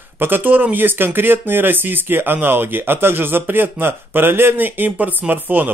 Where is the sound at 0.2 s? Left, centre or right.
Right.